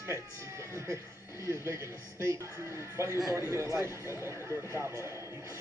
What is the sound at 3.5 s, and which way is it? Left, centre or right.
A man's voice, right.